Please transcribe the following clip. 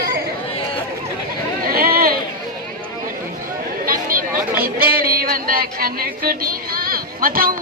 ஏய். தேடி வந்த கண்ணு குட்டி மச்சான்.